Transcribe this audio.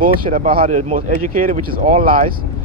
Bullshit about how they're the most educated, which is all lies.